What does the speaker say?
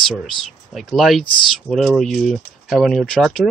Like lights, whatever you have on your tractor.